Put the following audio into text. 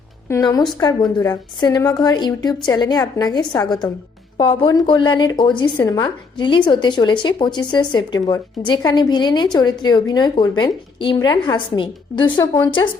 নমস্কার বন্ধুরা, সিনেমাঘর ইউটিউব চ্যানেলে আপনাকে স্বাগতম। পবন কল্যাণের OG cinema release হতে চলেছে 25শে সেপ্টেম্বর, যেখানে ভিলেনের চরিত্রে অভিনয় করবেন ইমরান হাশমি। 250।